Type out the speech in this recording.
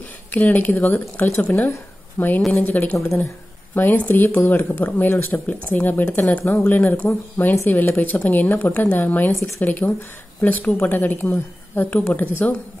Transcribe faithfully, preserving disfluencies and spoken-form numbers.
கீழே கிடைக்குது வகு கழிச்சோம் அப்படின்னா மைனஸ் பதினஞ்சு கிடைக்கும், அப்படி தானே? மைனஸ் த்ரீயே பொதுவாக எடுக்க போகிறோம் மேலோட ஸ்டெப்பில், சரிங்களா? அப்போ எடுத்து என்ன இருக்குன்னா உள்ள என்ன இருக்கும்? மைனஸ் த்ரீ வெளில போயிடுச்சு. அப்போ இங்கே என்ன போட்டால் அந்த மைனஸ் சிக்ஸ் கிடைக்கும்? ப்ளஸ் டூ போட்டால் கிடைக்குமா? அது டூ போட்டாச்சு. ஸோ.